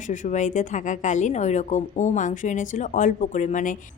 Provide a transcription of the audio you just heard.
শ্বশুরবাড়িতে থাকাকালীন ওই রকম ও মাংস এনেছিল অল্প করে, মানে।